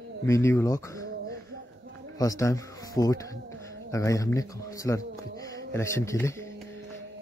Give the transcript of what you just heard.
Mini vlog, first time vote लगाई हमने counsellor election के लिए।